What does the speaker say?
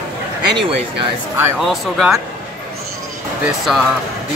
Anyways, guys, I also got this.